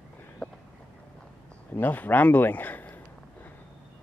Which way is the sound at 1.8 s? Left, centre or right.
Left.